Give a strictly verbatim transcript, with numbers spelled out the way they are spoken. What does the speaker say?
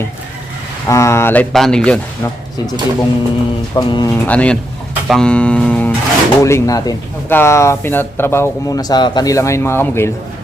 Ah, light panel yun, no? Sensitibong pang ano yun, pang wuling natin. Pagka pinatrabaho ko muna sa kanila ngayon, mga kamukil.